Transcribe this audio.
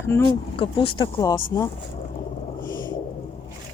Ну, капуста класна.